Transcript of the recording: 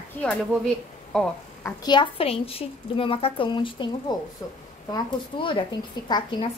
Aqui, olha, eu vou ver, ó, aqui é a frente do meu macacão, onde tem o bolso. Então, a costura tem que ficar aqui nessa